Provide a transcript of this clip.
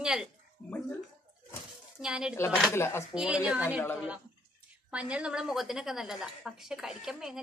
മഞ്ഞൾ ഞാൻ എടുത്തോളാം. മഞ്ഞൾ നമ്മുടെ മുഖത്തിനൊക്കെ നല്ലതാ, പക്ഷെ കഴിക്കുമ്പോ എങ്ങനെ.